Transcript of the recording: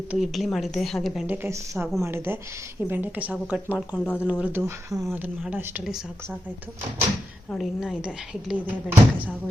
ಇಡ್ಲಿ ಮಾಡಿದ್ದೆ, ಹಾಗೆ ಬೆಂಡೆಕಾಯಿ ಸಾಗು ಮಾಡಿದ್ದೆ. ಈ ಬೆಂಡೆಕಾಯಿ ಸಾಗು ಕಟ್ ಮಾಡಿಕೊಂಡು ಅದನ್ನು ಹುರಿದು ಅದನ್ನು ಮಾಡೋ ಅಷ್ಟರಲ್ಲಿ ಸಾಕು ಸಾಕಾಯಿತು. ನೋಡಿ, ಇನ್ನೂ ಇದೆ, ಇಡ್ಲಿ ಇದೆ, ಬೆಂಡೆಕಾಯಿ ಸಾಗು.